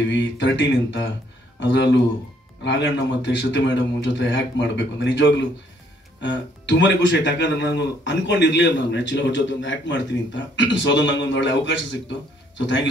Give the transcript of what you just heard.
13 ಅಂತ, ಅದರಲ್ಲೂ ರಾಘಣ್ಣ ಮತ್ತು ಶ್ರುತಿ ಮೇಡಮ್ ಜೊತೆ ಆ್ಯಕ್ಟ್ ಮಾಡಬೇಕು ಅಂತ ನಿಜವಾಗ್ಲೂ ತುಂಬಾನೇ ಖುಷಿ ಆಯ್ತು. ಯಾಕಂದ್ರೆ ನಾನು ಅನ್ಕೊಂಡಿರ್ಲಿಲ್ಲ ನಾನು ಆ್ಯಕ್ಚುಲಿ ಅವ್ರ ಜೊತೆ ಒಂದು ಆ್ಯಕ್ಟ್ ಮಾಡ್ತೀನಿ ಅಂತ. ಸೊ ಅದು ನಂಗೊಂದು ಒಳ್ಳೆ ಅವಕಾಶ ಸಿಕ್ತು. So thank you.